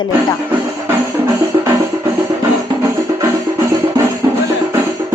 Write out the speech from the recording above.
കേട്ടോ.